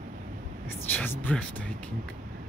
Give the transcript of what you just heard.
It's just breathtaking.